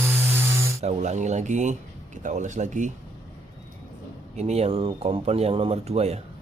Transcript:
Kita ulangi lagi, kita oles lagi. Ini yang kompon yang nomor 2 ya.